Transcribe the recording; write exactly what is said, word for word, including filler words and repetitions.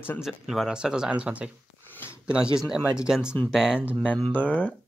vierzehnten siebten war das, zweitausendeinundzwanzig. Genau, hier sind einmal die ganzen Band-Member.